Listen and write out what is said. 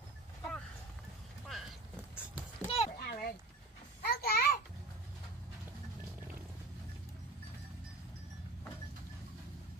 Ok.